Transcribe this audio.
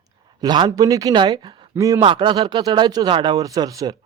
लहानपणी की नाही मी माकडासारखा चढायचो झाडावर सरसर.